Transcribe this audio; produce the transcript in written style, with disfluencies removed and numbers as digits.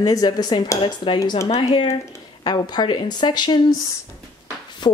And these are the same products that I use on my hair. I will part it in sections.